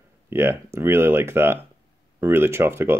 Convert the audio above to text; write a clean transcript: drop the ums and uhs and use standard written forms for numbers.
Yeah, really like that. Really chuffed I got